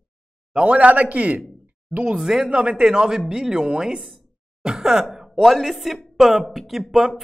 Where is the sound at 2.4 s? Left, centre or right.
Right.